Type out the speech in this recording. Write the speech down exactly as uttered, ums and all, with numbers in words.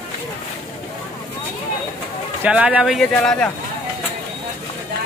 चला जा भैया, चला जा।